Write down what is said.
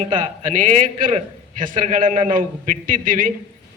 ಅಂತ ಅನೇಕರ ಹೆಸರುಗಳನ್ನು ನಾವು ಬಿಟ್ಟಿದ್ದೀವಿ.